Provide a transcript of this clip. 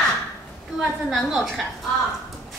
给我这拿我吃。啊。